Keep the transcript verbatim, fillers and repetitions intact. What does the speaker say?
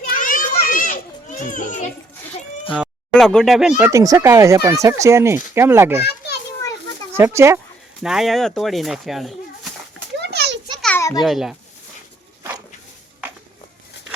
હા, ઓલા ગુડાબેન પતંગ સકાવે છે પણ શકશે નહીં. કેમ લાગે? શકશે ને? આયા જો તોડી નાખી આને. જોઈ લા.